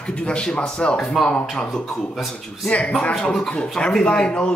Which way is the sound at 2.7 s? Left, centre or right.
Left.